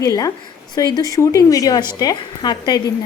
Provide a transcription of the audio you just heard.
ಇಲ್ಲ. ಸೊ ಇದು shooting video ಅಷ್ಟೇ ಹಾಕ್ತಾಯಿದ್ದೀನಿ.